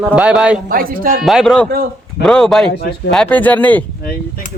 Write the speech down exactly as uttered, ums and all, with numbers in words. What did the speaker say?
Bye bye bye bro bro bye, happy journey.